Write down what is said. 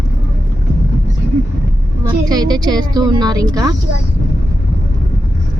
Work అయితే చేస్తూ ఉన్నారు ఇంకా.